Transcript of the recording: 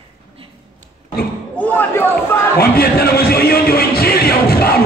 Huo ndio ufalme. Mwambie tena mwenzio, hiyo ndio injili ya ufalme.